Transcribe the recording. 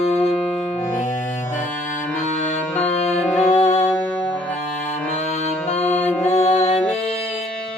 রে গা মা পা ধা গা মা পা ধা নি।